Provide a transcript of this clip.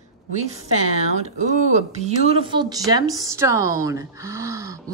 We found, ooh, a beautiful gemstone.